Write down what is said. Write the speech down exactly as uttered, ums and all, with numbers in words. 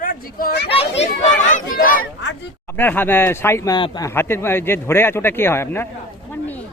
আপনার হা- আহ, সাই- আহ, হাতের আহ, যে ধরে আছে ওটা কে হয় আপনার? আমার মেয়ে।